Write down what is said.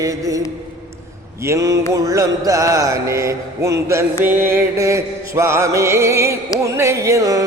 என் உள்ளம் தானே உந்தன் வீடு சுவாமி, உன்னை.